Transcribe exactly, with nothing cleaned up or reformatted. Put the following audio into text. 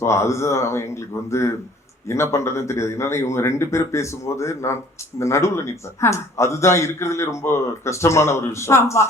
So அதுதான் அவன் எங்களுக்கு வந்து என்ன பண்றதுன்னு தெரியாது. என்னன்னா இவங்க ரெண்டு பேரும் பேசும்போது நான் இந்த நடுவுல நிற்பேன். அதுதான் இருக்கிறதுலே ரொம்ப கஷ்டமான ஒரு விஷயம். ஆமா.